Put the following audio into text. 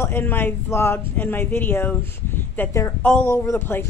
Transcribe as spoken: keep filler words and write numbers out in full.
In my vlogs and my videos that they're all over the place.